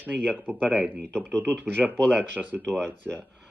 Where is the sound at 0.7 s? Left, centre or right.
Centre.